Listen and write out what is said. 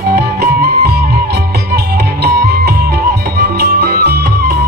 (no speech)